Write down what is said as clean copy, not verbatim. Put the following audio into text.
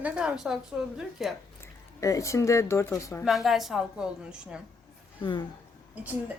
Ne kadar sağlıksız olabilir ki? İçinde Doritos var. Ben gayet sağlıklı olduğunu düşünüyorum. İçinde.